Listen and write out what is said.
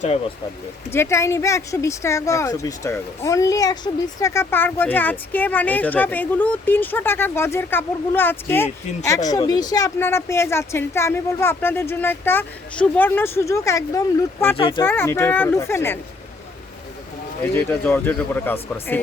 টাকা গজ থাকবে। যেটাই নিবে 120 টাকা গজ। 120 টাকা গজ। অনলি 120 টাকা পার গজে। আজকে মানে সব এগুলো 300 টাকা গজের কাপড়গুলো আজকে 120-এ আপনারা পেয়ে যাচ্ছেন। এটা আমি বলবো আপনাদের জন্য একটা সুবর্ণ সুযোগ, একদম লুটপাট অফার, আপনারা লুফে নেন। এই যে এটা জর্জেটের উপরে কাজ করা।